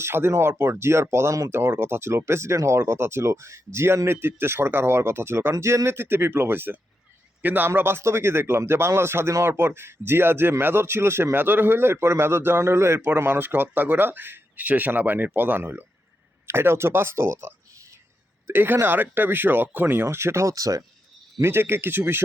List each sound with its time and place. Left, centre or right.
0.0 s speech: right
21.4 s speech: right